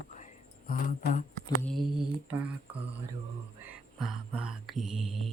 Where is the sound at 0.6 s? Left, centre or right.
Left.